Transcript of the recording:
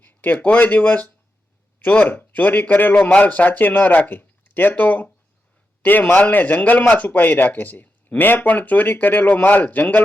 કે કોઈ દિવસ ચોર ચોરી કરેલો માલ સાથે ન રાખે, તે તો તે માલને જંગલમાં છુપાવી રાખે છે. મેં પણ ચોરી કરેલો માલ જંગલ.